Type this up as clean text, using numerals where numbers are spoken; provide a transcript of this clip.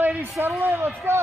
Ladies, settle in. Let's go.